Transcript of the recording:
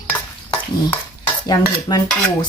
นี่ยำเห็ดมันปู